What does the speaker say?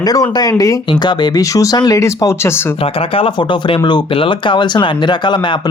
ఉంటాయండి. ఇంకా baby shoes and ladies pouches, రకరకాల ఫోటో ఫ్రేమ్లు, పిల్లలకు కావాల్సిన అన్ని రకాల మ్యాప్లు.